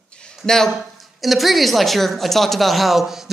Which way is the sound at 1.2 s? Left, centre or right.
Centre.